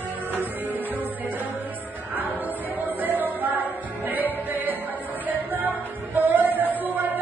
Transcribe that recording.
Os filhos serão riscados e você não vai nem ver mais o sertão, pois a sua.